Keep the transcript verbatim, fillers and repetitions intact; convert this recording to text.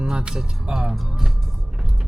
сімнадцять А.